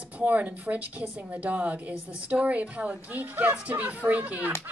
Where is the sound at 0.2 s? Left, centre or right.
Right.